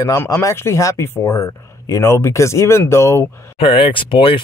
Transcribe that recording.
And I'm actually happy for her, you know, because even though her ex-boyfriend